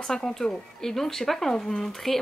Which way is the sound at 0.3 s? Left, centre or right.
Centre.